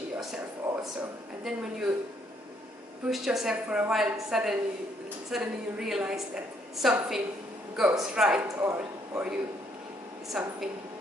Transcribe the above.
Yourself also. And then when you push yourself for a while, suddenly you realize that something goes right or you something.